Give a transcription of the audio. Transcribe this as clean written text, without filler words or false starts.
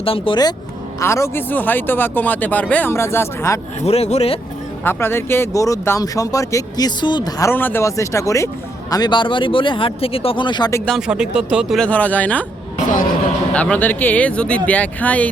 দাম করে আরও কিছু হয়তো বা কমাতে পারবে। আমরা জাস্ট হাট ঘুরে ঘুরে আপনাদেরকে গরুর দাম সম্পর্কে কিছু ধারণা দেওয়ার চেষ্টা করি। আমি বারবারই বলি, হাট থেকে কখনো সঠিক দাম সঠিক তথ্য তুলে ধরা যায় না। আপনাদেরকে যদি দেখায় এই।